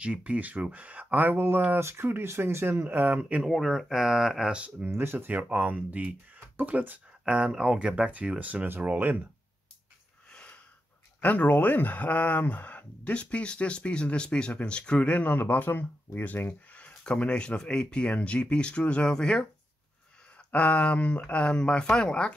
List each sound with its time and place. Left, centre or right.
0.0 s speech: centre
1.8 s speech: right
3.4 s speech: centre
4.8 s speech: right
5.3 s speech: right
7.2 s speech: centre
10.3 s a sound: left
11.1 s speech: left